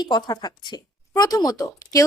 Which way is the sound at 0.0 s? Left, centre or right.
Left.